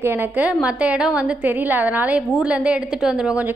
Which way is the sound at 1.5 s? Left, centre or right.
Right.